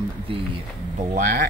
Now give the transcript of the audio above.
The black.